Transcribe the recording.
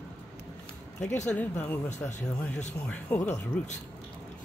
I guess I did about move as fast as the other one, just more. Oh, look at those roots.